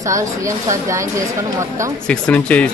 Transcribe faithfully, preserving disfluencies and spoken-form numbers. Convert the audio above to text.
Sir CM sir join చేసుకుని మొత్తం sixth నుంచి.